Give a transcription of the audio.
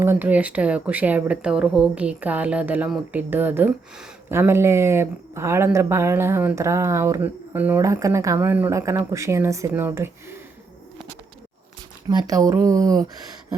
ನಮಗಂತೂ ಎಷ್ಟು ಖುಷಿ ಆಗ್ಬಿಡುತ್ತೆ ಅವರು ಹೋಗಿ ಕಾಲು ಅದೆಲ್ಲ ಮುಟ್ಟಿದ್ದು ಅದು. ಆಮೇಲೆ ಭಾಳ ಅಂದ್ರೆ ಭಾಳ ಒಂಥರ ಅವ್ರನ್ನ ನೋಡಾಕನ, ಕಾಮಣ್ಣ ನೋಡಾಕನ ಖುಷಿ ಅನ್ನಿಸ್ತೈತೆ ನೋಡಿರಿ. ಮತ್ತು ಅವರು.